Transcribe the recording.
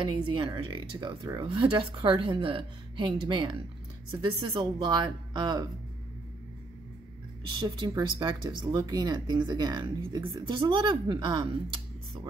An easy energy to go through. The Death card and the Hanged Man. So this is a lot of shifting perspectives, looking at things again. There's a lot of, what's the word?